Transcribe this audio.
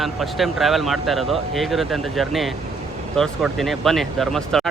ನಾನು first time travel ಮಾಡ್ತಾ ಇರೋದು. ಹೇಗಿರುತ್ತೆ ಅಂತ ಜರ್ನಿ ತೋರಿಸ್ಕೊಡ್ತೀನಿ, ಬನ್ನಿ. ಧರ್ಮಸ್ಥಳ.